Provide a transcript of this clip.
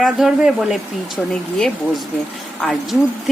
ধরবে বলে পিছনে গিয়ে বসবে। আর যুদ্ধে।